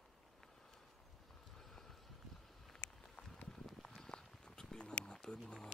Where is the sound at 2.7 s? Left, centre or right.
Left.